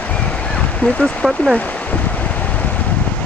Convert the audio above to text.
Něco spadne.